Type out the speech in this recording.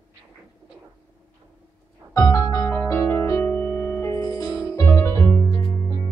(no speech)